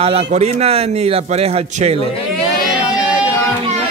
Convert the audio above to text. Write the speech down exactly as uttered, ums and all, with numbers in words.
A la Corina ni la pareja al Chele.